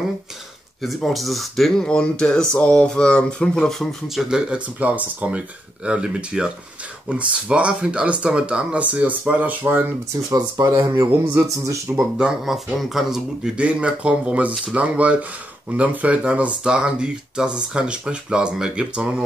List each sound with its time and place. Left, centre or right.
0.8 s speech: centre
1.9 s speech: centre
4.1 s speech: centre
4.7 s speech: right
11.3 s speech: right
12.0 s speech: centre
13.6 s speech: centre